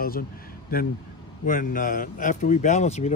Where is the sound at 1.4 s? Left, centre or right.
Left.